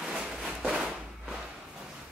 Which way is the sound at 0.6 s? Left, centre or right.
Centre.